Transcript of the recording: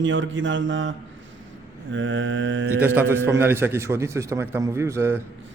Nieoryginalna. I też tam coś wspominaliście o jakiejś chłodnicy, coś Tomek tam mówił, że...